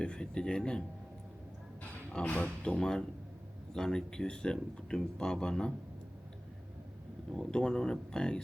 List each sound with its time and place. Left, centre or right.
0.0 s speech: centre
2.2 s speech: left
2.7 s speech: centre
7.3 s speech: centre